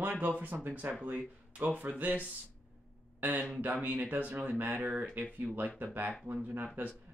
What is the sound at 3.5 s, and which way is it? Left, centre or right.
Speech, right.